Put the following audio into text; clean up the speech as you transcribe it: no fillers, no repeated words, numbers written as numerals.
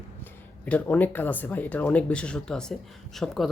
এটার অনেক কাজ আছে ভাই, এটার অনেক বিশেষত্ব আছে, সব কথা।